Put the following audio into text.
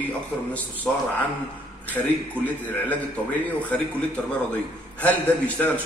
أكتر من استفسار عن خريج كليه العلاج الطبيعي وخريج كليه التربية الرياضية، هل ده بيشتغل؟